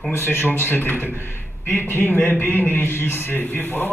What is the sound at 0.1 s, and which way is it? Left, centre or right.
A man's voice, left.